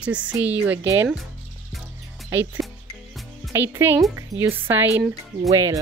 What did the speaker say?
To see you again. I think you sign well.